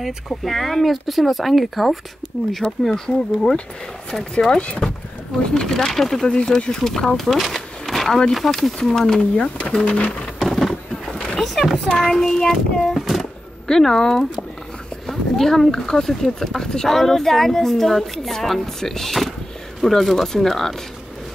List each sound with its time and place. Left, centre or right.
0.3 s speech: centre
4.1 s speech: centre
4.6 s speech: left
5.5 s speech: centre
6.3 s speech: centre
10.4 s a sound: centre
12.0 s speech: centre
13.2 s a sound: centre
15.0 s speech: centre